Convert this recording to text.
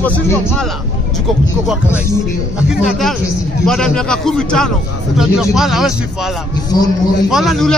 Sisi fala tuko kwa Christ, lakini baadaye baada ya miaka 15 utajua fala wewe si fala. Fala ni ule.